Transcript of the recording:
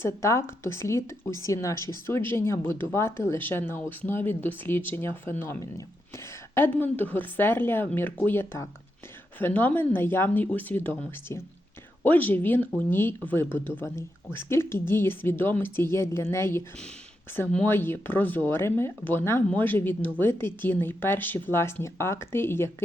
Це так, то слід усі наші судження будувати лише на основі дослідження феноменів. Едмунд Гуссерля міркує так: феномен наявний у свідомості. Отже, він у ній вибудований. Оскільки дії свідомості є для неї самої прозорими, вона може відновити ті найперші власні акти,